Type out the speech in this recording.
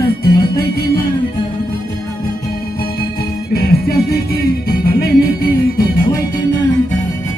Quwasqaykimanta. Gracias niki, kusalaniki, kusawaykimanta.